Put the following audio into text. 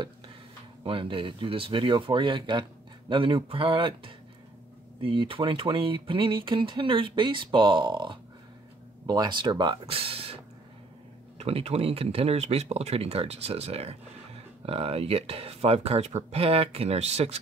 Wanted to do this video for you. Got another new product, the 2020 Panini Contenders Baseball Blaster Box. 2020 Contenders Baseball Trading Cards, it says there. You get 5 cards per pack, and there's 6